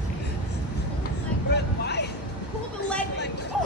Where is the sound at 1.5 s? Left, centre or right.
Left.